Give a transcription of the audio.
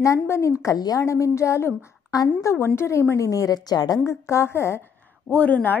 நண்பனின் கல்யாணம் என்றாலும் அந்த 1.5 மணி நேரச் சடங்குக்காக ஒரு நாள்.